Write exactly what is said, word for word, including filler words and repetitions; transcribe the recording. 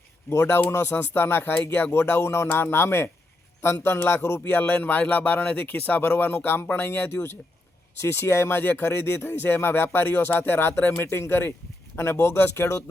ગોડાઉનો સંસ્થાના ખાઈ ગયા. ગોડાઉનો ના નામે ત્રણ ત્રણ લાખ રૂપિયા લઈને વાયલા બારણેથી ખિસ્સા ભરવાનું કામ પણ અહીંયા થયું છે. સીસીઆઈમાં જે ખરીદી થઈ છે એમાં વેપારીઓ સાથે રાત્રે મિટિંગ કરી અને બોગસ ખેડૂત.